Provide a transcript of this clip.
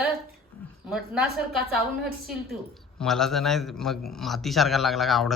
मटणासारखा चावून हटशील तू. मला तर नाही, मग मातीसारखा लागला का आवडत.